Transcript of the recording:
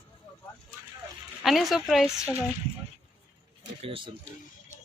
આની શું પ્રાઇસ છે ભાઈ? 1070.